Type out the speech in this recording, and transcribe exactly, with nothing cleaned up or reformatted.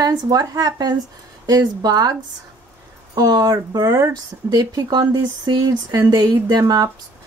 What happens is bugs or birds, they pick on these seeds and they eat them up.